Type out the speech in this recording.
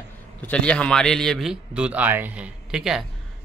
तो चलिए हमारे लिए भी दूध आए हैं, ठीक है।